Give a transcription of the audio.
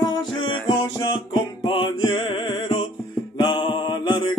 Llegó ya, compañeros, la larga.